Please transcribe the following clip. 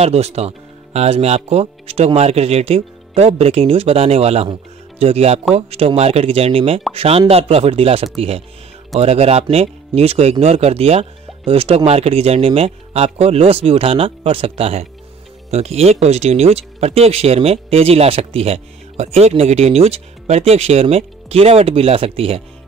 दोस्तों, आज मैं आपको stock market relative top breaking news बताने वाला हूं, जो कि आपको स्टॉक मार्केट की जर्नी में शानदार प्रॉफिट दिला सकती है। और अगर आपने न्यूज़ को इग्नोर कर दिया तो स्टॉक मार्केट की जर्नी में आपको लॉस भी उठाना पड़ सकता है, क्योंकि एक पॉजिटिव न्यूज़ प्रत्येक शेयर में तेज़ी ला सकती है और एक नेगेटिव न्यूज़ प्रत्येक शेयर में गिरावट भी ला सकती है।